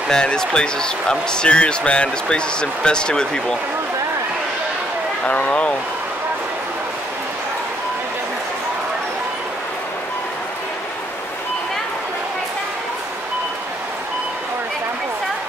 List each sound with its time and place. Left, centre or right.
0.1 s speech: centre
5.2 s speech: centre